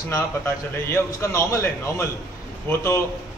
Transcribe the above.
ना पता चले, ये उसका नॉर्मल है, नॉर्मल वो तो।